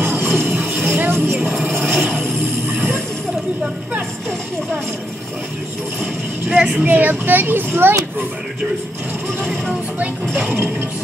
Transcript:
Metal Gear. This is gonna be the best steak ever. Best day of Daddy's life. Micromanagers. Oh, look at those micromanagers.